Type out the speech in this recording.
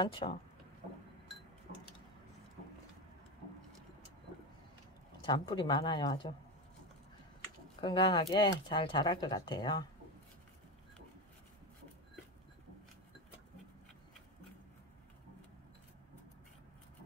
많죠. 잔뿌리 많아요. 아주 건강하게 잘 자랄 것 같아요.